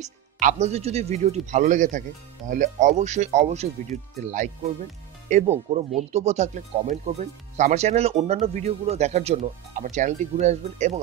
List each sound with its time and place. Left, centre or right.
0.0 s speech: centre